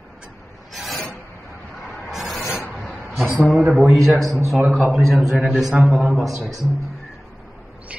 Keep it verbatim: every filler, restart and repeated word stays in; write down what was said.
Aslında onu da boyayacaksın. Sonra kaplayacaksın. Üzerine desen falan basacaksın.